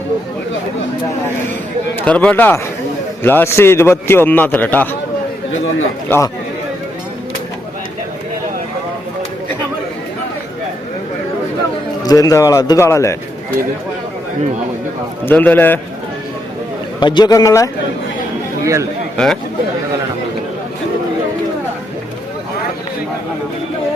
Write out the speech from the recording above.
കറുപ്പേട്ടാ, last 21 തരട്ടാ. ആ, ഇതെന്താ കാള? ഇത് കാളല്ലേ? ഇതെന്തല്ലേ പജ്ജൊക്കെ നിങ്ങളെ? ഏ?